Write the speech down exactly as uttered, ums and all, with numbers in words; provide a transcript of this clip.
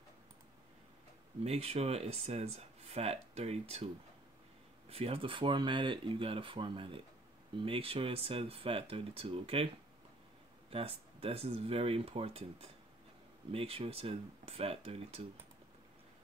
Make sure it says FAT thirty-two. If you have to format it, you gotta format it. Make sure it says FAT thirty-two, okay? That's, this is very important. Make sure it says FAT thirty-two.